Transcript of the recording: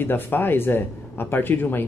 Vida faz é, a partir de uma